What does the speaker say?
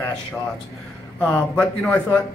Fast shots. But, you know, I thought